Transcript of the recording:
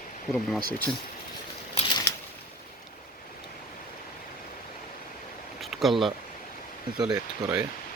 Kurumaması için tutkalla izole ettik orayı.